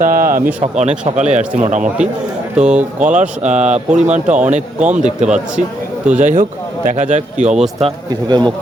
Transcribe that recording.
আমি অনেক সকালে আসছি মোটামুটি, তো কলার পরিমাণটা অনেক কম দেখতে পাচ্ছি। তো যাই হোক, দেখা যাক কি অবস্থা কৃষকের মুখ।